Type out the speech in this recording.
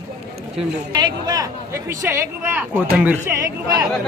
1 रुपया, 2101 रुपया. कोथिंबीर. 2101 रुपया.